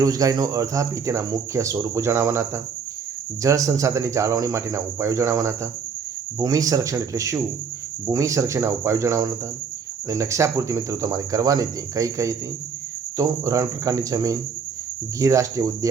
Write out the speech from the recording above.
બેરોજગારીનો અર્થ આપી તેના મુખ્ય સ્વરૂપો જણાવવાના હતા. જળ સંસાધનની જાળવણી માટેના ઉપાયો જણાવવાના હતા. ભૂમિ સંરક્ષણ એટલે શું? ભૂમિ સંરક્ષણના ઉપાયો જણાવવાના હતા. અને નકશા પૂર્તિ મિત્રો તમારે કરવાની હતી. કઈ કઈ હતી? તો રણ પ્રકારની જમીન, ગીર રાષ્ટ્રીય ઉદ્યાન.